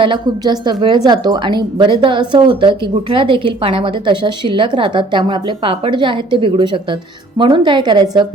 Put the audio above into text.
खूप जास्त वेळ जातो आणि बरेचदा असं होतं की गुठळ्या देखील पाण्यामध्ये तशाच शिल्लक राहतात, त्यामुळे आपले पापड जे आहेत ते बिघडू शकतात. म्हणून काय करायचं,